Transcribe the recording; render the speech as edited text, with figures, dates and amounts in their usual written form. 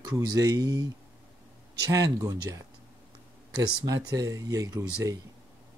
کوزه‌ای چند گنجد قسمت یک روزه‌ای.